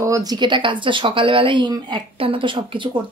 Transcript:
তো জিকেটা কাজটা সকালবেলায় একটানা তো সব কিছু করতে।